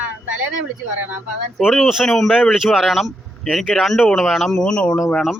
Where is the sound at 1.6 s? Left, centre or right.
Centre.